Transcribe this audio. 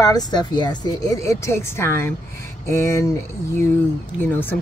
Lot of stuff, yes, it takes time, and you know,